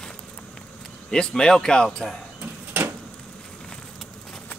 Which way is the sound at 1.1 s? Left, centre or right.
Centre.